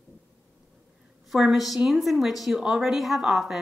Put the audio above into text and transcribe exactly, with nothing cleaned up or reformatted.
For machines in which you already have Office,